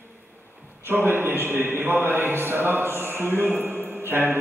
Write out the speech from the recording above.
Çok ilginçtir. İmam Aleyhisselam suyun kendi.